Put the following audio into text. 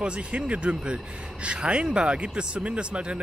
Vor sich hingedümpelt. Scheinbar gibt es zumindest mal Tendenzen.